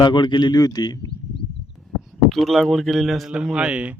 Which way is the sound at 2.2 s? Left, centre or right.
Centre.